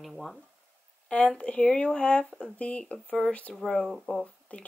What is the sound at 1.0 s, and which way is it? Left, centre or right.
Speech, left.